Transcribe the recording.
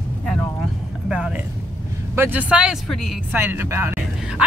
At all about it. But Josiah's pretty excited about it.